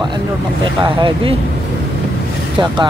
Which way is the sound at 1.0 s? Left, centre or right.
Centre.